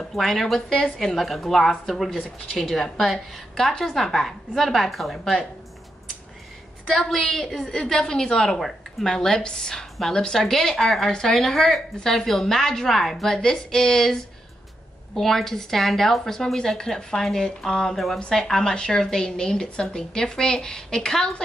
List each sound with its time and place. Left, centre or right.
0.1 s a woman's voice: centre
6.9 s a woman's voice: centre
15.1 s a woman's voice: centre